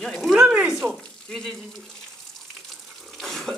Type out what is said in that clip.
Júrame eso. Sí.